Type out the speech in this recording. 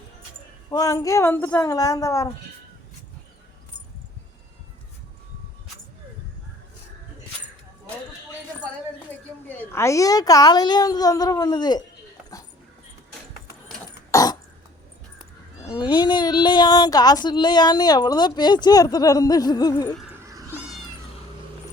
ஓ, அங்கேயே வந்துட்டாங்களா? இந்த வாரம். ஐயே, காலையிலேயே வந்து தொந்தரவு பண்ணுது. மீன் இல்லையா, காசு இல்லையான்னு எவ்வளோதான் பேச்சுவார்த்தை நடந்துட்டு இருந்தது.